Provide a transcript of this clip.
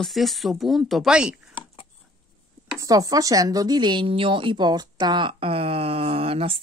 Stesso punto. Poi sto facendo di legno i porta.